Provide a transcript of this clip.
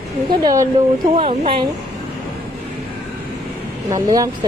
มันก็เดินดูทั่วไป มาเลือก